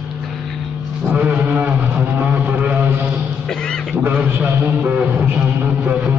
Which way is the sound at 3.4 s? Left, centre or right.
Centre.